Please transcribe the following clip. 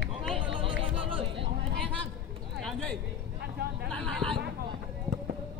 Làm gì? Lại.